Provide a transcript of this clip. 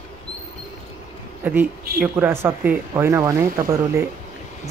यदि यो कुरा सत्य होइन भने तपाईहरुले।